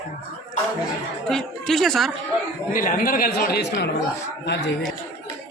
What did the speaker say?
తీసే సార్. అందరు కలిసి ఒకటి తీసుకున్నారు. అది.